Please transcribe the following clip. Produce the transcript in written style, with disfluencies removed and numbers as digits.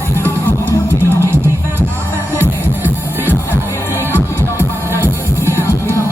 ขอบคุณพี่น้องที่แฟนคลับแฟนเพลงพี่น้องเวทีครับพี่น้องบ้านใกล้เคียงพี่น้อง